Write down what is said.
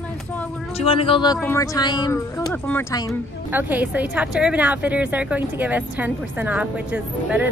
Do you want to go look one more time? Go look one more time. Okay, so we talked to Urban Outfitters. They're going to give us 10% off, which is better.